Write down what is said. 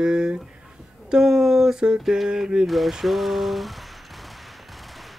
Dans cette vibration.